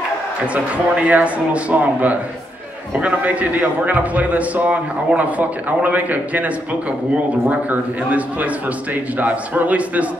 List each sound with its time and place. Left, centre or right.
1.0 s a man's voice: right